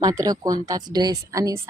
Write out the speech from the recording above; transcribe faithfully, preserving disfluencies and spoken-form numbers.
मात्र कोणताच ड्रेस आणि.